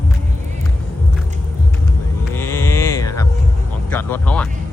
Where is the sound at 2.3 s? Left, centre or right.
Centre.